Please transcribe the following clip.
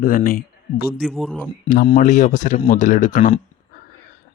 തന്നെ ബുദ്ധിപൂർവം നമ്മൾ ഈ അവസരം മുതലെടുക്കണം.